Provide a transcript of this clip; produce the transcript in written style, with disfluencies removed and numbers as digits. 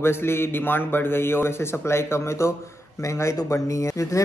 Obviously demand बढ़ गई है और वैसे सप्लाई कम है तो महंगाई तो बढ़नी है। जितने।